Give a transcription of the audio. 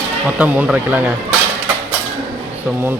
மொத்தம் 3.5 கிலோங்க. ஸோ 3.